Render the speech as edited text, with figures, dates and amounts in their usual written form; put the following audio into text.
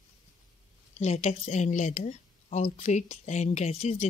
Latex and leather outfits and dresses.